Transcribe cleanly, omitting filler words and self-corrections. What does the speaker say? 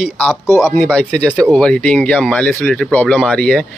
आपको अपनी बाइक से जैसे ओवर हीटिंग या mileage related problem आ रही है।